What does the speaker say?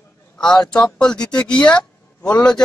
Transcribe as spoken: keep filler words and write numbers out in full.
আর চপ্পল দিতে গিয়ে বললো যে।